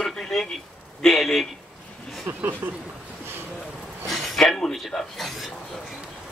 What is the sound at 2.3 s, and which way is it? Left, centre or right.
Speech, right.